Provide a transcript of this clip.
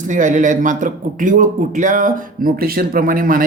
गायलेल्या आहेत, मात्र कुठली ओळ कुठल्या नोटेशनप्रमाणे म्हणायची.